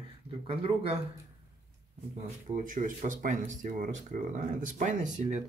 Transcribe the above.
Друг от друга. Вот у нас получилось по спайности его раскрыло, да? Это спайность или это